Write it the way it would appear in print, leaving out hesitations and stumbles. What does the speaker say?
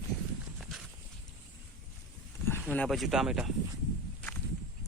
અને આ બાજુ ટામેટા.